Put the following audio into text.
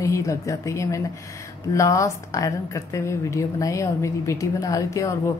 ही लग जाते हैं। मैंने लास्ट आयरन करते हुए वीडियो बनाई और मेरी बेटी बना रही थी और वो।